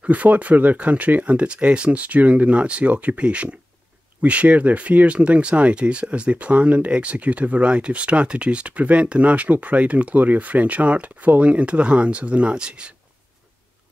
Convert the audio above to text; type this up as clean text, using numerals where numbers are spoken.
Who fought for their country and its essence during the Nazi occupation. We share their fears and anxieties as they plan and execute a variety of strategies to prevent the national pride and glory of French art falling into the hands of the Nazis.